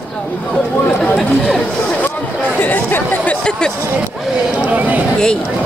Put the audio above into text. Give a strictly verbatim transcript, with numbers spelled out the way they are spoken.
イエイ。